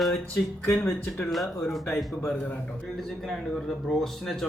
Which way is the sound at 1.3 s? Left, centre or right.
Centre.